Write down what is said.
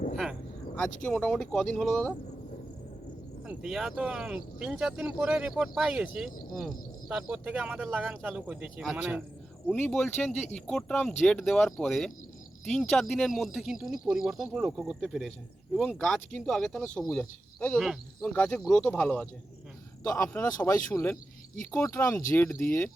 হ্যাঁ। আজকে মোটামুটি কদিন হলো দাদা? দিয়া তো 3-4 দিন পরে রিপোর্ট পাই গেছি। তারপর থেকে আমাদের লাগান চালু করে দিয়েছি। মানে উনি বলছেন যে ইকোট্রাম জেড দেওয়ার পরে 3-4 দিনের মধ্যে কিন্তু উনি পরিবর্তন পুরো লক্ষ্য করতে পেরেছেন এবং গাছ কিন্তু আগের থেকে সবুজ আছে, তাই তো দাদা? এবং গাছের গ্রোথও ভালো আছে। তো আপনারা সবাই শুনলেন, ইকোট্রাম জেড দিয়ে।